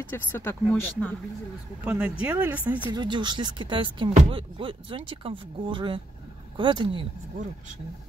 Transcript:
Все так мощно понаделали. Смотрите, люди ушли с китайским зонтиком в горы. Куда-то они в горы пошли.